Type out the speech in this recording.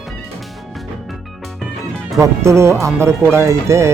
భక్తులు అందరూ కూడా అయితే.